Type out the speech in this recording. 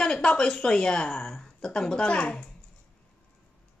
叫你倒杯水呀，都等不到你。